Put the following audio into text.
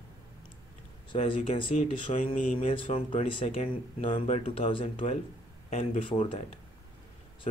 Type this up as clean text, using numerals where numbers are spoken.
So as you can see, it is showing me emails from 22nd November 2012 and before that. So